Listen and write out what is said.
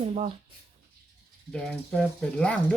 แม่นบ่ แดงแต่เป็นล่างเด้อ